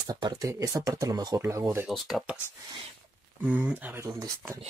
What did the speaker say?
Esta parte a lo mejor la hago de dos capas. A ver dónde están.